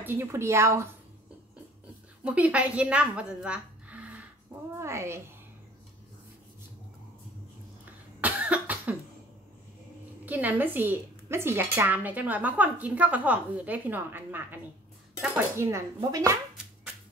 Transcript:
กินอยู่ผู้เดียว บ่มีไผกินนำว่าซั่นซะ โอ้ย กินอันมันสิอยากจามแหน่จักหน่อย บางคนกินเข้าก็ท้องอืดเด้พี่น้อง อันหมากอันนี้ แต่ข้อยกินนั่นบ่เป็นหยัง